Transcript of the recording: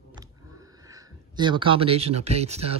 They have a combination of paid staff.